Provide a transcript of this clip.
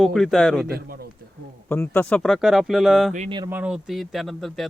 पोकळी तयार होते. निर्माण होते, हो. पण तसा प्रकार आपल्याला पोकळी निर्माण होते, त्यानंतर त्या.